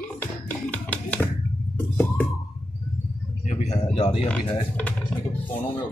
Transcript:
ये अभी है, जा रही है, अभी है इसमें कुछ कोनों में।